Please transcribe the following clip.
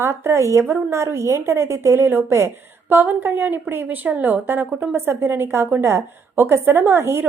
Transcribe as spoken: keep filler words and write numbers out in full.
పాత్ర ఎవరున్నారు ఏంటనేది తేలేలోపే పవన్ కళ్యాణ్ ఇప్పుడు ఈ విషయంలో తన కుటుంబ సభ్యులని కాకుండా ఒక సినిమా హీరో.